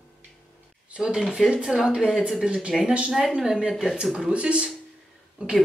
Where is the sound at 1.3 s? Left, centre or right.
Centre.